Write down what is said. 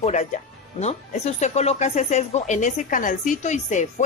Por allá, ¿no? Eso usted coloca ese sesgo en ese canalcito y se fue.